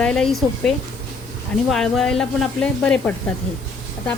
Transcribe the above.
करायलाही सोपे आणि वाळवायला पण आपले बरे पडतात हे. आता.